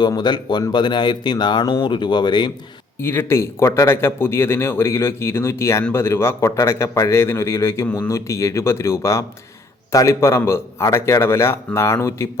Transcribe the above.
മുതൽ 9,400 രൂപ വരെയും. ഇരിട്ടി കൊട്ടടയ്ക്ക പുതിയതിന് ഒരു കിലോയ്ക്ക് 250 രൂപ, കൊട്ടടയ്ക്ക പഴയതിന് ഒരു കിലോയ്ക്ക് 370 രൂപ. തളിപ്പറമ്പ് അടയ്ക്കയുടെ വില 410.